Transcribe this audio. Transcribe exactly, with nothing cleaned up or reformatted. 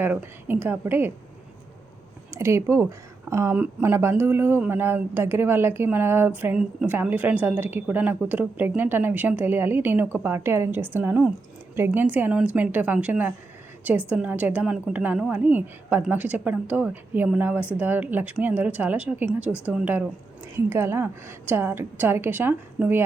ఇంకా అప్పుడే రేపు మన బంధువులు, మన దగ్గర వాళ్ళకి, మన friend family friends అందరికీ కూడా నా కూతురు ప్రెగ్నెంట్ అన్న విషయం తెలియాలి. నేను ఒక పార్టీ అరేంజ్ చేస్తున్నాను, pregnancy announcement function చేస్తున్నా చేద్దాం అనుకుంటున్నాను అని పద్మాక్షి చెప్పడంతో యమున, వసుధ, లక్ష్మి అందరూ చాలా షాకింగ్గా చూస్తూ ఉంటారు. ఇంకా అలా చారు చారుకేశ నువ్వు.